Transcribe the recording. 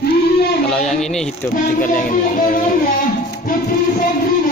Kalau yang ini hidup, tinggal yang ini.